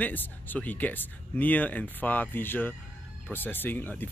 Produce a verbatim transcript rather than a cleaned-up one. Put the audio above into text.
So he gets near and far visual processing uh,